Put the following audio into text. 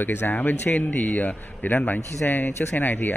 Với cái giá bên trên thì để lăn bánh chiếc xe này thì.